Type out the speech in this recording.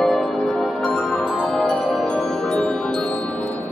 (no speech)